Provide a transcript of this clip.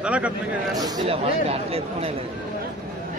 మనకి అట్లా ఎత్తుకునే లేదు.